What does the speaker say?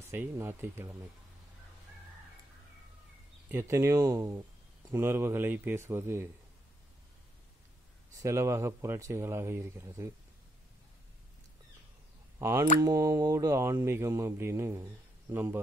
ஞாயிற்றுக்கிழமை. எத்தனையோ உணர்வுகளை பேசுவது செலவாக புரட்சிகளாக இருக்கிறது. ஆன்மாவோடு ஆன்மீகம் அப்படின்னு நம்ம.